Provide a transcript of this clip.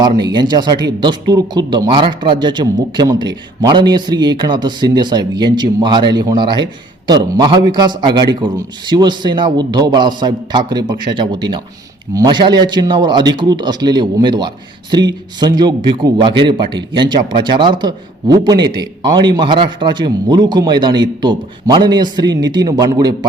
बारणे यांच्यासाठी दस्तूर खुद्द महाराष्ट्र राज्याचे मुख्यमंत्री माननीय श्री एकनाथ शिंदेसाहेब यांची महारॅली होणार आहे. तर महाविकास आघाडीकडून शिवसेना उद्धव बाळासाहेब ठाकरे पक्षाच्या वतीनं मशाल या चिन्हावर अधिकृत असलेले उमेदवार श्री संजोग भिकू वाघेरे पाटील यांच्या प्रचारार्थ उपनेते आणि महाराष्ट्राचे मुलुख मैदानी तोप माननीय श्री नितीन बानगुडे.